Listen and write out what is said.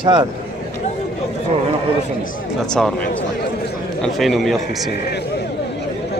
شحال؟ 43 2150. 2150.